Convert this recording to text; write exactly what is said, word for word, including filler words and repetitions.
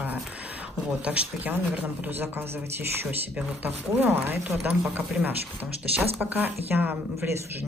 Вот, так что я, наверное, буду заказывать еще себе вот такую, а эту отдам пока племяшу, потому что сейчас пока я в лес уже не